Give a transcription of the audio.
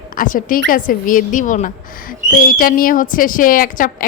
আচ্ছা ঠিক আছে, বিয়ে দিব না। তো এইটা নিয়ে হচ্ছে সে এক চাপ।